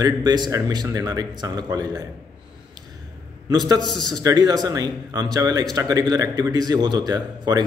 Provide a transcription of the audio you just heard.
Merit based admission देणारं एक चांगलं कॉलेज आहे. नुसतंच स्टडीज असं नाही, आमच्या वेळेला एक्स्ट्रा करिक्युलर ॲक्टिव्हिटीजही होत होत्या. फॉर.